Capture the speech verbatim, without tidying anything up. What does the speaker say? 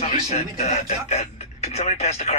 Somebody said, uh, uh, uh, can somebody pass the crack?